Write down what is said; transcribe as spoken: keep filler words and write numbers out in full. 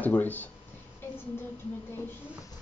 Categories. It's in documentation.